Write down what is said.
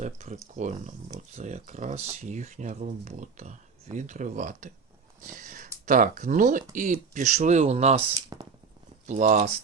Це прикольно, бо це якраз їхня робота. Відривати. Так, ну і пішли у нас пластики.